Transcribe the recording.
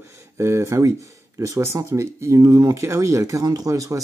Enfin oui, le 60, mais il nous manquait... Ah oui, il y a le 43 et le 60.